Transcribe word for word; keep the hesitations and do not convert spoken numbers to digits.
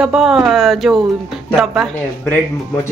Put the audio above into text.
ହବ ଯୋଉ ଡବା। ମାନେ ବ୍ରେଡ।